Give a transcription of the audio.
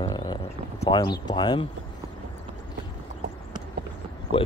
إطعام الطعام.